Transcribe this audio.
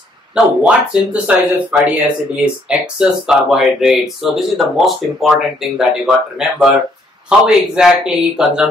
Now, what synthesizes fatty acid is excess carbohydrates. So this is the most important thing that you got to remember. How exactly consumption